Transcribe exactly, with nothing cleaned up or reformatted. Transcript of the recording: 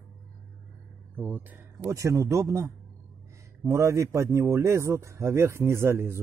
Вот. Очень удобно. Муравьи под него лезут, а вверх не залезут.